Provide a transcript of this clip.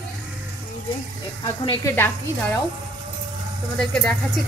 এই যে এখন একে ডাকি, দাঁড়াও তোমাদেরকে দেখাচ্ছি।